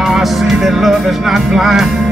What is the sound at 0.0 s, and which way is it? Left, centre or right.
Music, centre.